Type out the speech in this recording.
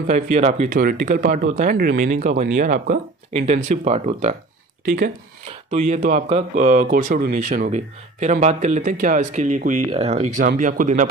Year आपकी theoretical part होता है एंड रिमेनिंग का 1 ईयर आपका इंटर्नशिप पार्ट होता है, ठीक है। तो ये तो आपका course of duration हो गई। फिर हम बात कर लेते हैं क्या इसके लिए कोई एग्ज़ाम भी आपको देना।